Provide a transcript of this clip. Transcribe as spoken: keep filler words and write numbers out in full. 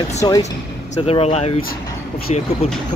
Outside, so they're allowed obviously a couple,